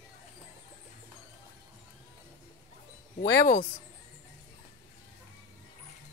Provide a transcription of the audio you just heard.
Huevos.